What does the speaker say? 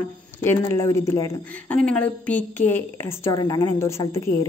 എന്നുള്ള ഒരു ഇതിലായിരുന്നു. അങ്ങനെ ഞങ്ങൾ PK restaurant അങ്ങനെ എന്തോ ഒരു സ്ഥലത്ത് കയറി.